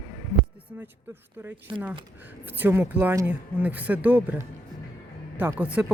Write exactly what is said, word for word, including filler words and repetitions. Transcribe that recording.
Мені здається, начебто ж Туреччина в цьому плані у них все добре. Так, оце.